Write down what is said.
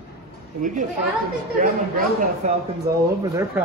We get falcons, Grandma and Grandpa have falcons all over. They're proud.